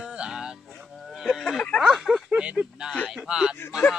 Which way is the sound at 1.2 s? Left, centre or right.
Centre.